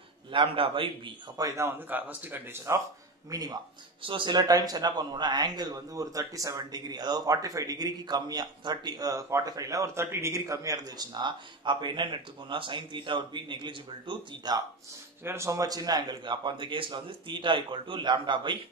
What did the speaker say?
Lambda by B. அப்போ இதான் வந்து first condition of minima. So சில டைம்ஸ் என்ன பண்ணுவோம்னா, ஆங்கிள் வந்து ஒரு 37 டிகிரி, அதாவது 45 டிகிரிக்கு கம்மியாக, 45ல ஒரு 30 டிகிரி கம்மியாக இருந்துச்சுன்னா, அப்போ என்னென்னு எடுத்துக்கோன்னா, sine theta would be negligible to theta. ரொம்ப சின்ன ஆங்கிளுக்கு. அப்போ அந்த கேஸில் வந்து theta equal to lambda by